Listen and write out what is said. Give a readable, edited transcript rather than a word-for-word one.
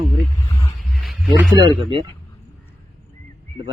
ஒரே எரிச்சலாக இருக்குது அப்படியே. இந்த.